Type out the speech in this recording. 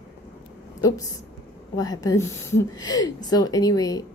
Oops, what happened? So anyway,